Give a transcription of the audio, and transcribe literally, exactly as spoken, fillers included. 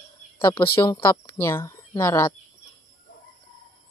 Tapos yung top niya, na-rot.